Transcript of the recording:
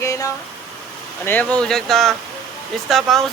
ना. आणि हे बघू शकता, नुसता पाऊस.